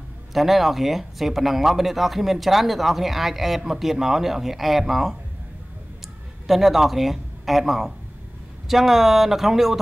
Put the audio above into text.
តែអ្នកនរគ្នាសេប៉ុណ្ណឹងមកបើអ្នកទាំងអស់គ្នាមានច្រើនអ្នកទាំងអស់គ្នាអាច add មកទៀតមកអ្នកទាំងអស់គ្នា add មកតែអ្នកទាំងអស់គ្នា add មកអញ្ចឹងនៅក្នុងនេះ។